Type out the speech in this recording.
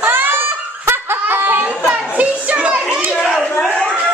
I hate that t-shirt. I hate it.